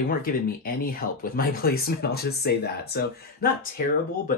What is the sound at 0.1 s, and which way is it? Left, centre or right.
Speech, left.